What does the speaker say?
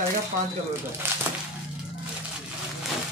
आएगा 5 कलर का।